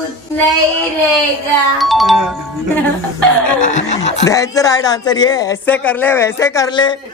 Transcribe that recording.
नहीं रहेगा. That's the right answer. ये ऐसे कर ले, वैसे कर ले.